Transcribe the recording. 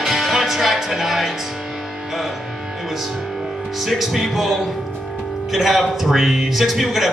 Contract tonight. It was 6 people could have 3. 6 people could have.